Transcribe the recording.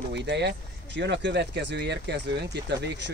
Ideje, és jön a következő érkezőnk itt a végső.